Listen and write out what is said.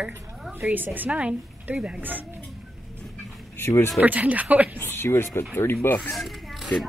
3, 6, 9, 3 bags. She would have spent for $10. She would have spent $30.